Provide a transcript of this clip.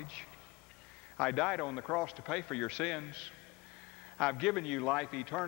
I died on the cross to pay for your sins. I've given you life eternal.